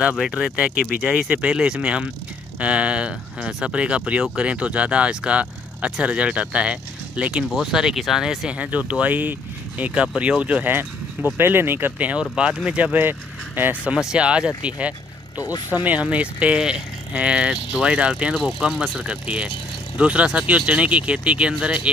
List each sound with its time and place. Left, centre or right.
0.3 s speech: centre
7.4 s speech: centre
8.5 s speech: right
10.6 s speech: right
12.0 s speech: centre
13.6 s speech: right
13.9 s speech: centre
18.3 s speech: centre